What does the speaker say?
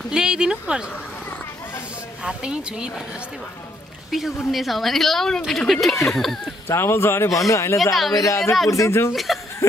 ल्याइदिनु पर्छ, हातै छुइदिनु जस्तै भयो। पिठो कुट्ने छ भने लाउनु पिठो कुट्ने। चामल छ भने भन्नु, हामीले जाडो भइरहेको छ, कुटिदिन्छौँ।